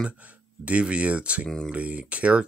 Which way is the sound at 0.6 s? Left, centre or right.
Centre.